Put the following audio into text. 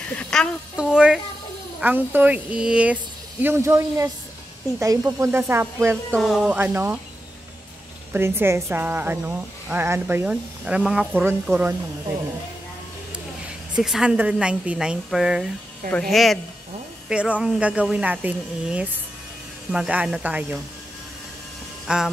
Ang tour is, yung Joiners, tita, yung pupunta sa Puerto, ano, Princesa, ano ba yun? Parang mga kuron-kuron, mga ganyan. 699 per head. Pero ang gagawin natin is, mag-ano tayo.